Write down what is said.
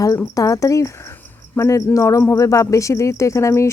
তাড়াতাড়ি মানে নরম হবে বা বেশি দেরি। তো এখানে আমি